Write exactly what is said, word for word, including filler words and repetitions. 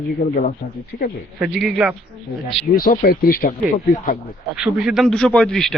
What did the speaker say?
Surgical gloves আছে, ঠিক আছে? সার্জিক্যাল গ্লাভস দুশো পঁয়ত্রিশ টাকা পিস থাকবে। একশো পিসের দাম দুশো পঁয়ত্রিশ টাকা।